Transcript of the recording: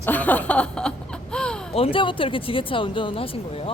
언제부터 이렇게 지게차 운전하신 거예요?